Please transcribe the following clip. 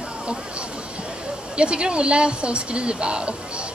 Och jag tycker om att läsa och skriva och